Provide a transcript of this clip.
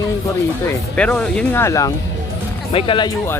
Ko rito eh. Pero yun nga lang, may kalayuan.